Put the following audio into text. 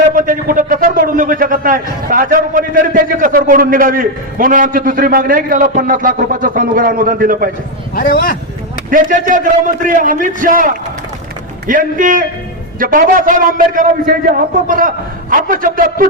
पण त्याची कुठं कसर बोडून निघू शकत नाही. तर अशा रूपाने तरी त्याची कसर बोडून निघावी म्हणून आमची दुसरी मागणी आहे की त्याला 50 लाख रुपयाचं सानुग्रह अनुदान दिलं पाहिजे. अरे वा. देशाचे गृहमंत्री अमित शहा यांनी जे बाबासाहेब आंबेडकरांविषयी जे अपशब्द.